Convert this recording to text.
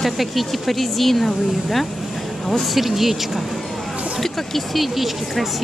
Это такие типа резиновые, да? А вот сердечко. Ух ты, какие сердечки красивые.